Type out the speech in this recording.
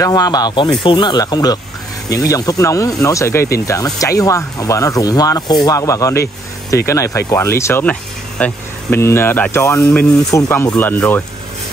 Ra hoa bà con mình phun là không được. Những cái dòng thuốc nóng nó sẽ gây tình trạng nó cháy hoa và nó rụng hoa, nó khô hoa của bà con đi. Thì cái này phải quản lý sớm này. Đây, mình đã cho mình phun qua một lần rồi.